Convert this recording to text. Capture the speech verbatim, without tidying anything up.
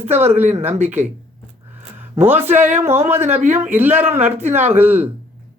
கிறிஸ்தவர்களின் நம்பிக்கை. மோசேயும் முகமது நபியும் இல்லறம் நடத்தினார்கள்.